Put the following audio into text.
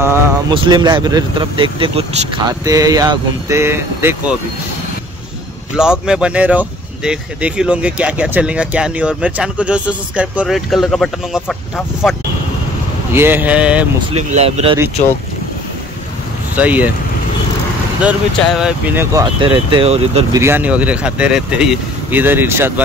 मुस्लिम library तरफ देखते, कुछ खाते या घूमते। देखो अभी ब्लॉग में बने रहो, देख ही लोगे क्या क्या चलेगा क्या नहीं। और मेरे चैनल को जो सब्सक्राइब करो, रेड कलर का बटन होगा फटाफट। ये है मुस्लिम लाइब्रेरी चौक, सही है। इधर भी चाय वाय पीने को आते रहते हैं और इधर बिरयानी वगैरह खाते रहते हैं। इधर इरशाद भाई।